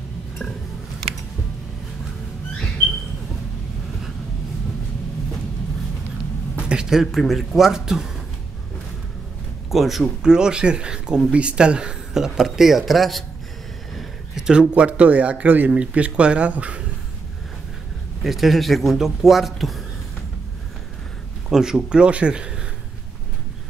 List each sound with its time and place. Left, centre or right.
6.7 s a man's voice: centre
9.7 s a man's voice: centre
10.2 s a man's voice: centre
18.2 s a man's voice: centre
21.5 s speech: centre